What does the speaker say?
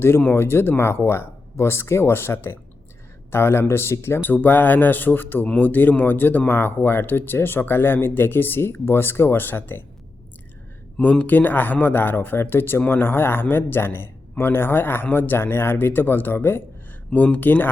মুদির মওজুদ মা হুয়া, বসকে ওর সাথে। তাহলে আমরা শিখলাম সুবা আনা সুফতু মুদির মওজুদ মা হুয়া অর্থ হচ্ছে সকালে আমি দেখেছি বসকে ওর সাথে। মুমকিন আহমদ আরফ অর্থ হচ্ছে মনে হয় আহমেদ জানে। মনে হয় আহমদ জানে আরবিতে বলতে হবে মুমকিন।